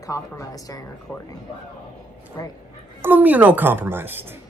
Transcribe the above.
Compromised during recording. Right. I'm immunocompromised.